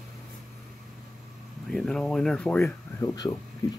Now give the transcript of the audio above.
Am I getting it all in there for you? I hope so. Keeps